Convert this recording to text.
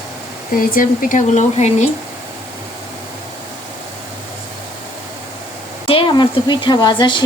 তো এই যে আমি পিঠাগুলো উঠাই নিই। আমার তো পিঠা ভাজা।